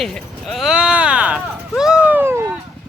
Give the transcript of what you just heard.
เออ